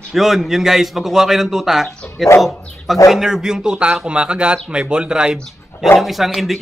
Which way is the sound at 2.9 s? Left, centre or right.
Centre.